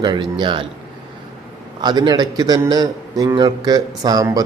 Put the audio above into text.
കഴിഞ്ഞാൽ അതിനിടയ്ക്ക് തന്നെ നിങ്ങൾക്ക് സാമ്പത്തിക.